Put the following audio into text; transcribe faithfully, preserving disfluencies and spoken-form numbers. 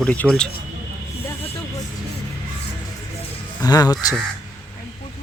চলছে। হ্যাঁ, হচ্ছে।